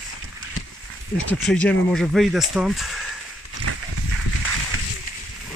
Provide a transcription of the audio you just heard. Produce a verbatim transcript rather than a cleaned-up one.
Jeszcze przejdziemy, może wyjdę stąd.